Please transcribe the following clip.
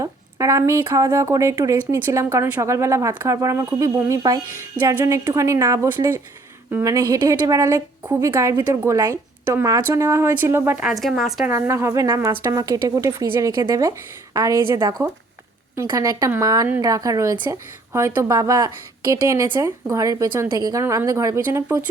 আর আমি খাওয়া দাওয়া করে একটু রেস্ট নিচ্ছিলাম, কারণ সকালবেলা ভাত খাওয়ার পর আমার খুবই বমি পায়, যার জন্য একটুখানি না বসলে মানে হেঁটে হেঁটে বেড়ালে খুবই গায়ের ভিতর গোলায়। তো মাছও নেওয়া হয়েছিল, বাট আজকে মাছটা রান্না হবে না, মাছটা মা কেটে কুটে ফ্রিজে রেখে দেবে। আর এই যে দেখো এখানে একটা মান রাখা রয়েছে, হয়তো বাবা কেটে এনেছে ঘরের পেছন থেকে, কারণ আমাদের ঘরের পেছনে প্রচুর।